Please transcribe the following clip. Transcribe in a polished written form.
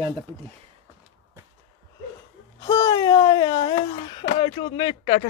Ääntä piti. Ai ai ai, ei tuu mitään.